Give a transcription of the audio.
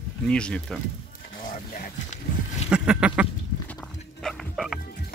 Нижний-то. О, блядь.